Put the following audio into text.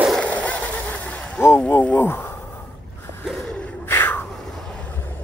Whoa, whoa, whoa.